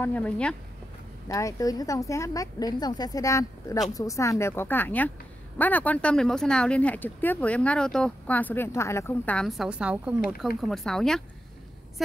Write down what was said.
Nhà mình nhé. Đấy, từ những dòng xe hatchback đến dòng xe sedan, tự động số sàn đều có cả nhé. Bác nào quan tâm đến mẫu xe nào liên hệ trực tiếp với em Ngát ô tô qua số điện thoại là 0866010016 nhé. Xe.